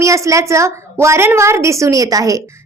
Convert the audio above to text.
असल्याचं वारंवार दिसून येत आहे.